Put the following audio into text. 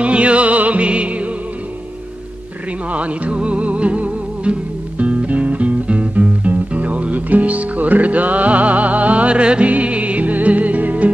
Sogno mio, rimani tu, non ti scordare di me.